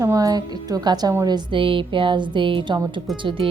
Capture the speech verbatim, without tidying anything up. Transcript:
সময় একটু কাঁচামরিচ দিই, পেঁয়াজ দিই, টমেটো কুচি দিই।